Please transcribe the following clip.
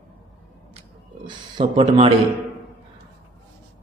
Support ಮಾಡಿ.